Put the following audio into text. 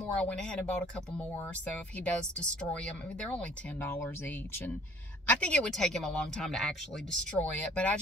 I went ahead and bought a couple more, so if he does destroy them, I mean, they're only $10 each, and I think it would take him a long time to actually destroy it, but I